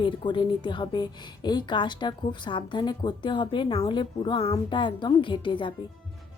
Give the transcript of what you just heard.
বের করে নিতে হবে। এই কাজটা খুব সাবধানে করতে হবে, না হলে পুরো আমটা একদম ঘেটে যাবে।